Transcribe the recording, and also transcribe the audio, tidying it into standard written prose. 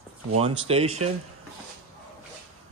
One station.